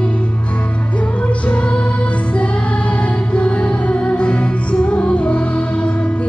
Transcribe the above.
You're just that good, so.